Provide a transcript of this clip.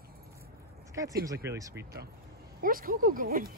This cat seems like really sweet though. Where's Coco going?